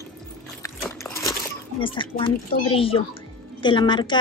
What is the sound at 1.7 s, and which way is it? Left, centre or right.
Speech, centre.